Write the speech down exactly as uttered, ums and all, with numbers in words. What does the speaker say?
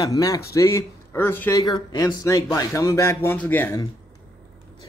Max D, Earthshaker, and Snakebite coming back once again.